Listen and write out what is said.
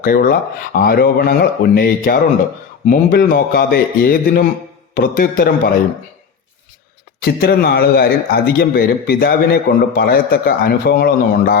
ഒക്കെയുള്ള ആരോപണങ്ങൾ ഉന്നയിക്കാറുണ്ട്. മുമ്പിൽ നോക്കാതെ ഏതിനും പ്രത്യുത്തരം പറയും. ചിത്തിരനാളുകാരിൽ അധികം പേരും പിതാവിനെ കൊണ്ട് പറയത്തക്ക അനുഭവങ്ങളൊന്നും.